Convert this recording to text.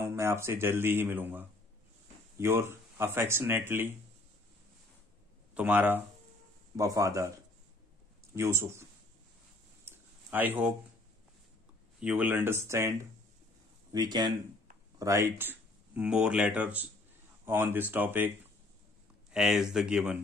मैं आपसे जल्दी ही मिलूंगा। Your affectionately, तुम्हारा वफादार Yusuf. I hope you will understand. We can write more letters on this topic as the given.